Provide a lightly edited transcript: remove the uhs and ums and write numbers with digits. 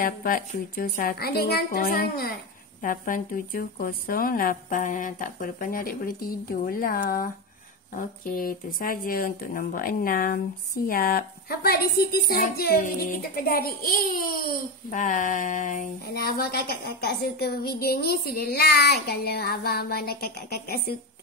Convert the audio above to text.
Dapat 71.8708. Tak apa, lepas ni adik boleh tidur lah. Okey, itu saja untuk nombor 6. Siap. Apa di situ saja video kita pada hari ini. Bye. Kalau abang kakak-kakak suka video ni, sila like. Kalau abang-abang dan kakak-kakak suka.